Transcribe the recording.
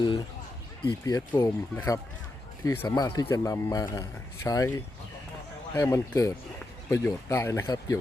EPS foam นะครับ ที่สามารถที่จะนำมาใช้ ให้มันเกิดประโยชน์ได้นะครับเกี่ยว